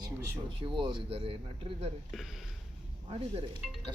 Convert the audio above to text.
ಶಿವು ಅವರಿದ್ದಾರೆ, ನಟರಿದ್ದಾರೆ, ಮಾಡಿದ್ದಾರೆ.